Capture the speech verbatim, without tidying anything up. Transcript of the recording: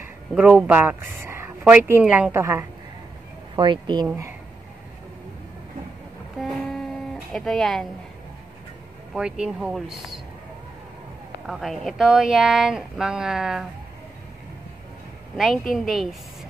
Grow box. fourteen lang to ha. fourteen. Ito yan. fourteen holes. Okay. Ito yan, mga nineteen days.